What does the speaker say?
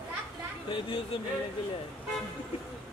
कैदियों से मिलने के लिए आए।